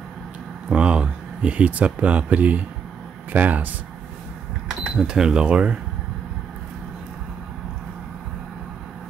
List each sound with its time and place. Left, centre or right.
0.7 s a sound: centre
1.9 s speech: centre
4.6 s speech: centre